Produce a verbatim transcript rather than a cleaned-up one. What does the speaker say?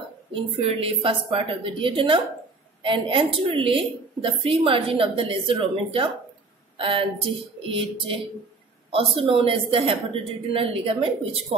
Inferiorly first part of the duodenum, and anteriorly the free margin of the lesser omentum, and it also known as the hepatoduodenal ligament, which